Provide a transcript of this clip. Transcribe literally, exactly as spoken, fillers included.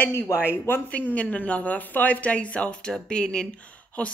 Anyway, one thing and another, five days after being in hospital,